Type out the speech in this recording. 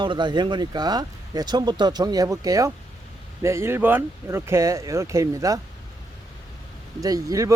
다 된 거니까, 네, 처음부터 정리해 볼게요. 네, 1번 이렇게입니다. 이제 1번.